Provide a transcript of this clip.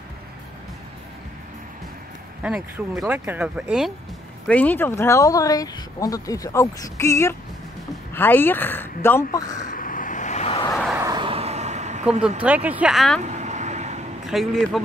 En ik zoom weer lekker even in. Ik weet niet of het helder is, want het is ook skier, heilig, dampig. Er komt een trekkertje aan. Ik ga jullie even